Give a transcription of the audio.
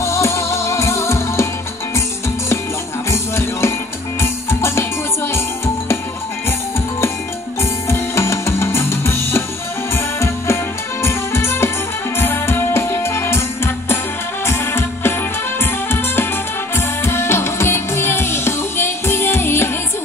ลองถามผู้ช่วยดู คนไหนผู้ช่วย เอาไงผู้ใหญ่เอาไงผู้ใหญ่ให้